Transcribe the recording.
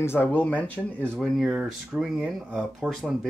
Things I will mention is when you're screwing in a porcelain